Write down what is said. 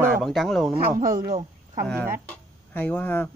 Ngoài vẫn trắng luôn đúng không? Không hư luôn, không gì hết. Hay quá ha.